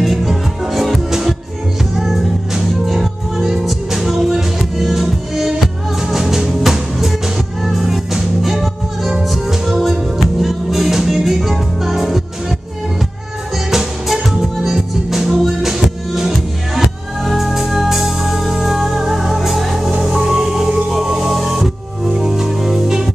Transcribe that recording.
If I could, I can't help it. If I wanted to, I wouldn't help it. No, can't help it. If I wanted to, I wouldn't help it. Maybe if I could, I can't help it. If I wanted to, I wouldn't help it. No.